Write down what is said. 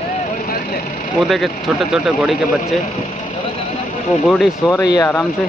वो देखे छोटे छोटे घोड़ी के बच्चे, वो घोड़ी सो रही है आराम से।